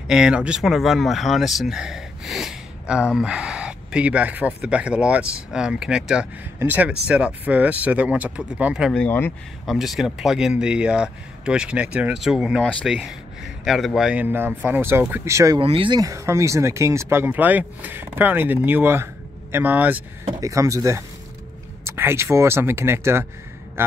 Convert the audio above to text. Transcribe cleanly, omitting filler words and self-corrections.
And I just want to run my harness and piggyback off the back of the lights connector and just have it set up first, so that once I put the bumper and everything on, I'm just going to plug in the Deutsch connector and it's all nicely out of the way and funnel. So I'll quickly show you what I'm using. I'm using the King's plug and play. Apparently the newer MRs, it comes with a H4 or something connector.